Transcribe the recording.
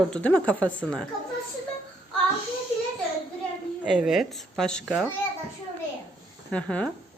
Değil mi kafasını? Kafasını arkaya bile döndürebiliyor. Evet. Başka? Şuraya da şuraya. Hı hı.